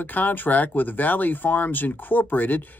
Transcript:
A contract with Valley Farms Incorporated.